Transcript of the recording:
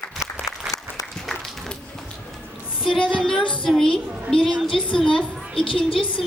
Sırada nursery, birinci sınıf, ikinci sınıf.